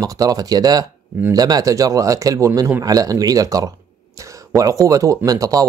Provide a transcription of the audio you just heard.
اقترفت يداه لما تجرأ كلب منهم على أن يعيد الكرة. وعقوبة من تطاول.